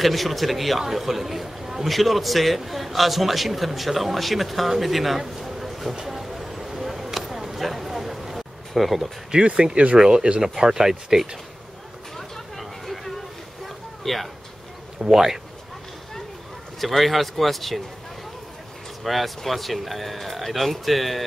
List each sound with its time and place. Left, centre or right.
0.0 s a man's voice: centre
5.2 s a sound: centre
9.4 s speech: right
9.9 s speech: right
12.2 s a sound: centre
14.0 s a man's voice: centre
15.0 s speech: centre
16.8 s a man's voice: centre
19.0 s a man's voice: centre